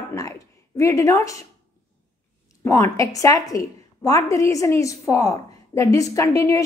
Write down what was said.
Fortnight. We do not want exactly what the reason is for the discontinuation.